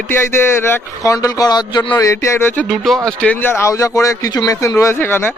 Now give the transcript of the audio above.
ATI দিয়ে rack control করার জন্য এটিআই রয়েছে দুটো, স্ট্রেঞ্জার আউজা করে কিছু মেশিন রয়েছে এখানে।